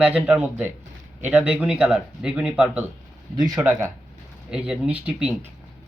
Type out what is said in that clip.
ম্যাজেন্টার মধ্যে, এটা বেগুনি কালার, বেগুনি পার্পল, 200 টাকা। এই যে মিষ্টি পিঙ্ক।